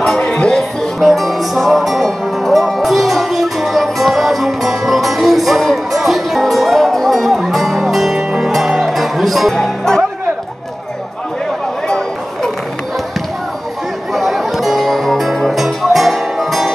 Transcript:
Aventura fora de um compromisso.